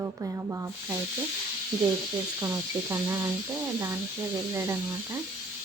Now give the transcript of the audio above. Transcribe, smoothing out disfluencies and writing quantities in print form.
బాబుకి అయితే గేట్ తీసుకొని వచ్చి కన్నా అంటే దానికే వెళ్ళాడు అనమాట.